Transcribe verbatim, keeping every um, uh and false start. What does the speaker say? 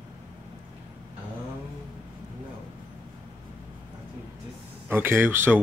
Um, no. I think this. Okay, so.